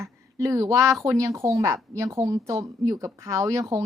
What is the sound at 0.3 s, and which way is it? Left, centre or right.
Speech, right.